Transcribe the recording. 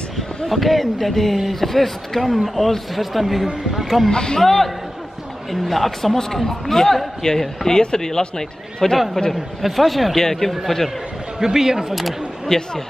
Okay, and that is the first come, also first time you come in the Aqsa Mosque. Yeah. Yesterday, last night. Fajr, Fajr. Al Fajr? Yeah, I came for Fajr. You be here in Fajr? Yes, yeah.